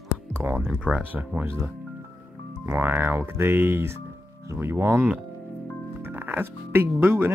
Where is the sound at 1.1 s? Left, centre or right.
Right.